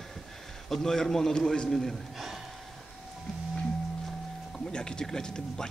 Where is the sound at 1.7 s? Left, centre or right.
Centre.